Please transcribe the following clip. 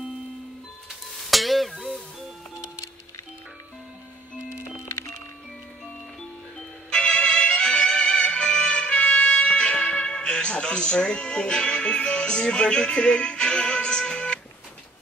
Happy birthday. Is it your birthday today?